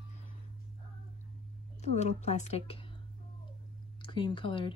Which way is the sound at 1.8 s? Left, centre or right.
Left.